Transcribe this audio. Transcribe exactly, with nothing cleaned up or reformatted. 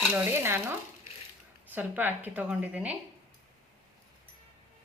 ಇಲ್ಲಿ ನೋಡಿ, ನಾನು ಸ್ವಲ್ಪ ಅಕ್ಕಿ ತೊಗೊಂಡಿದ್ದೀನಿ.